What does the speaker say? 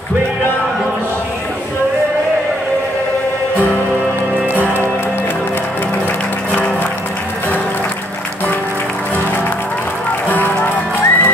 会让我心碎。